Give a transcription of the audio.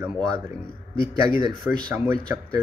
Omekoad er ngii. Di tia kid el 1 Samuel chapter